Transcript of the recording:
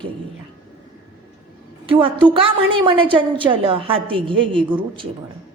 येया. किंवा तुका म्हणे मन चंचल, हाती घेई गुरुचे बळ.